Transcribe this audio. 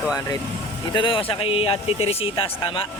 200. Dito to sa kay Ate Teresitas, tama?